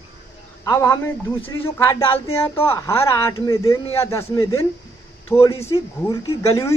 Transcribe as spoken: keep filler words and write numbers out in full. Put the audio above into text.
अब हमें दूसरी जो खाद डालते हैं तो हर आठवें दिन या दसवें दिन थोड़ी सी घूर की गली हुई।